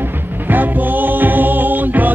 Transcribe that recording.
Lapon.